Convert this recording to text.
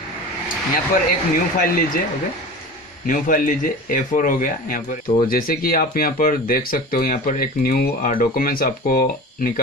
यहाँ पर एक न्यू फाइल लीजिए। Okay, new file लीजिए, A4 हो गया यहाँ पर। तो जैसे कि आप यहाँ पर देख सकते हो, यहाँ पर एक न्यू डॉक्यूमेंट्स आपको निकाल।